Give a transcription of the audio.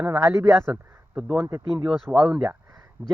आली बी असेल तर 2 ते 3 दिवस वाळून द्या. जे.